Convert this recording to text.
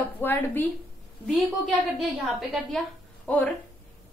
Upward B, B को क्या कर दिया, यहाँ पे कर दिया, और।